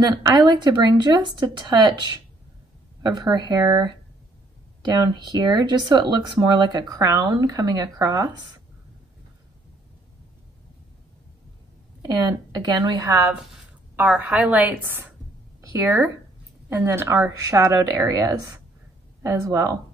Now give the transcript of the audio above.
Then I like to bring just a touch of her hair down here, just so it looks more like a crown coming across. And again, we have our highlights here and then our shadowed areas as well.